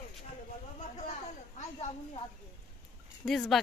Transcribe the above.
This.